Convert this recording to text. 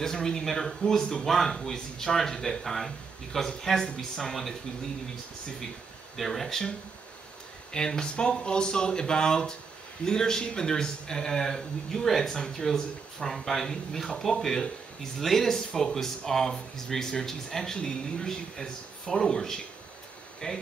It doesn't really matter who is the one who is in charge at that time, because it has to be someone that will lead in a specific direction. And we spoke also about leadership, and there's you read some materials by Micha Popper. His latest focus of his research is actually leadership as followership. Okay?